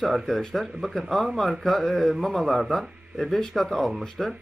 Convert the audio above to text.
Arkadaşlar bakın A marka mamalardan 5 kat almıştı.